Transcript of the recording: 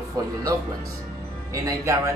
For your loved ones. And I guarantee.